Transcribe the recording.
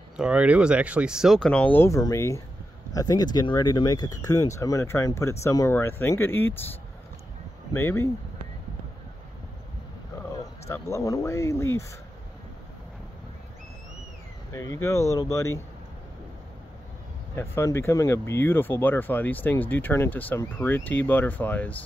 All right, it was actually silking all over me. I think it's getting ready to make a cocoon, so I'm gonna try and put it somewhere where I think it eats. Maybe? Uh-oh, stop blowing away, leaf. There you go, little buddy. Have fun becoming a beautiful butterfly. These things do turn into some pretty butterflies.